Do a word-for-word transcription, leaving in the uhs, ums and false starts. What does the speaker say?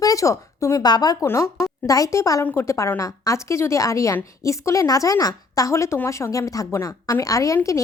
পেরেছো? তুমি বাবার কোনো দায়িত্বই পালন করতে পারো না। আজকে যদি আরিয়ান স্কুলে না যায় না, তাহলে তোমার সঙ্গে আমি থাকবো না। আমি আরিয়ানকে নিয়ে।